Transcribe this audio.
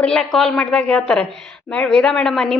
ಅವರೆಲ್ಲ ಕಾಲ್ ಮಾಡಿದಾಗ ಹೇಳ್ತಾರೆ, ವೇದಾ ಮೇಡಮ ನಿಮ್ಮ.